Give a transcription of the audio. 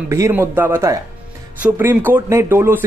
गंभीर मुद्दा बताया। सुप्रीम कोर्ट ने डोलो।